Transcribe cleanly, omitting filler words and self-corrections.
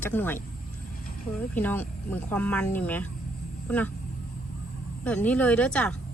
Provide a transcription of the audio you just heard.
จักหน่วย เฮ้ยพี่น้องเหมือนความมันนี่ไหม พูดนะ แบบนี้เลยเด้อจ้ะ